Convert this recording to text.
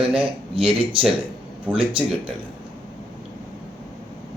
എരിച്ചൽ, പുളിച്ചു കിട്ടൽ.